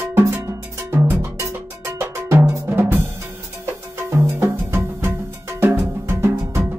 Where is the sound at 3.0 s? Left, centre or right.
Right.